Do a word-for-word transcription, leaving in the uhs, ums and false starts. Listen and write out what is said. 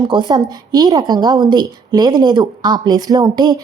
కోసం ఈ రకంగా ఉంది. లేదు లేదు, ఆ ప్లేస్లో ఉంటే.